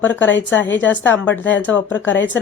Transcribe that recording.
वापर करायचा आहे, जास्त आंबट दह्याचा वापर करायचा.